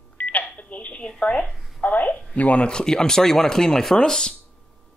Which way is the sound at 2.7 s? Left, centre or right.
Centre.